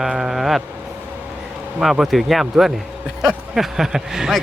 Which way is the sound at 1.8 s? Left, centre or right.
Centre.